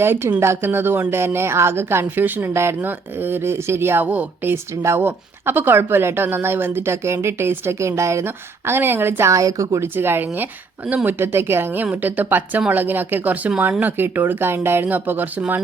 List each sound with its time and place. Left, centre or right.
0.0 s a woman's voice: right
4.8 s a woman's voice: right
9.3 s a woman's voice: right
9.8 s a woman's voice: right